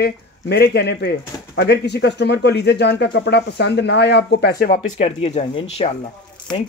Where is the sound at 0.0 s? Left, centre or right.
Left.